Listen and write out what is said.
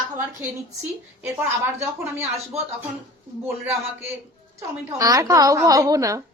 খাবার খেয়ে নিচ্ছি। এরপর আবার যখন আমি আসবো তখন বোনরা আমাকে চাউমিন ঠাউমিন আর খাওয়াবো না।